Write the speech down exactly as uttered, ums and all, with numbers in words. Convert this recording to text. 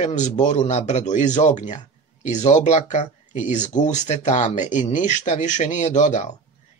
Zboru na brdu iz ognja, iz oblaka i iz guste tame i ništa više nije dodao.